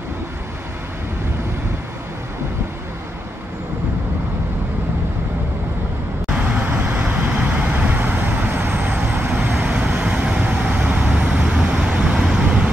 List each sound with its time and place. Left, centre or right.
6.3 s vehicle: right
9.6 s vehicle: centre